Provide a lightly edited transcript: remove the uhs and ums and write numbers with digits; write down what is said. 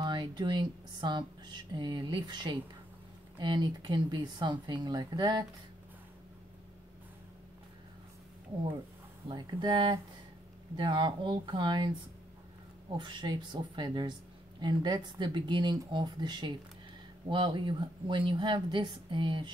By doing some leaf shape, and it can be something like that or like that. There are all kinds of shapes of feathers, and that's the beginning of the shape. Well, when you have this